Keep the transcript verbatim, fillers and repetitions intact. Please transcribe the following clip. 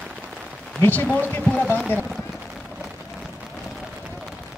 नीचे मोड़ के पूरा बांध देना।